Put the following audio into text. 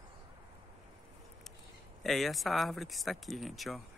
É essa árvore que está aqui, gente, ó.